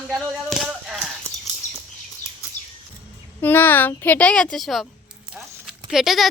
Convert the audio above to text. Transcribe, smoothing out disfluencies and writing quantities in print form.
গেল গেল গেল। না, ফেটে গেছে সব, ফেটে যাচ্ছে।